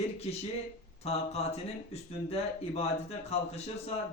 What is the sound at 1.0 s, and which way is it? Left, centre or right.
Speech, left.